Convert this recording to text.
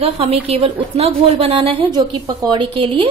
हमें केवल उतना घोल बनाना है जो कि पकौड़े के लिए।